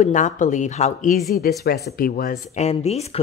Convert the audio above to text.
Would not believe how easy this recipe was, and these cookies.